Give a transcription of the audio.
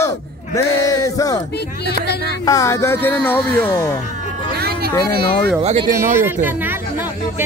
Beso. Ah, entonces tiene novio. Tiene novio. ¿Va que tiene novio usted? No.